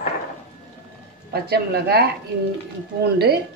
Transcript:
பச்சை மிளகாய், பூண்டு.